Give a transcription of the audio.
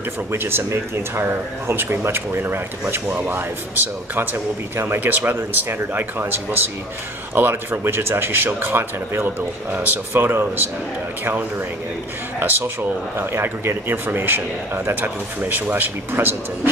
Different widgets that make the entire home screen much more interactive, much more alive. So content will become, I guess, rather than standard icons, you will see a lot of different widgets that actually show content available. So photos and calendaring and social aggregated information, that type of information will actually be present and